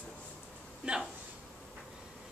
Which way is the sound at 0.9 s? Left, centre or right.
Centre.